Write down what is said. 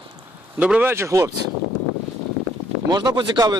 Добрий вечір, хлопці. Можна поцікавитися?